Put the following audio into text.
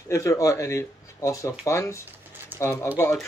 If there are any Arsenal fans, I've got a